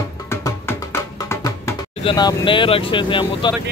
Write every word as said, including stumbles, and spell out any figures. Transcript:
जनाब नए रक्शे से हम उतर गए।